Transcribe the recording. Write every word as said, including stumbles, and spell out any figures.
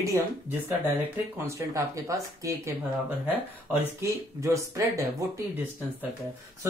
Medium जिसका dielectric constant आपके पास के के बराबर है और इसकी जो स्प्रेड है वो टी डिस्टेंस तक है। सो।